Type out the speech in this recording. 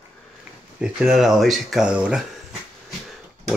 Esta es la lavadora y secadora.